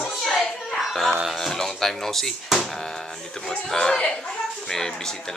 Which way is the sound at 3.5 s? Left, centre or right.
Centre.